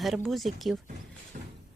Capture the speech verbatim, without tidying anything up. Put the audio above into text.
Гарбузиків.